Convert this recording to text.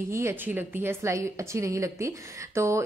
ही अच्छी लगती है, सिलाई अच्छी नहीं लगती। तो।